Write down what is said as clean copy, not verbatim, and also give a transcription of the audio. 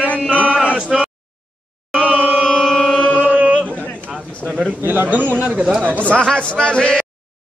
వీళ్ళు అడ్డంగా ఉన్నారు కదా. సహస్రశే.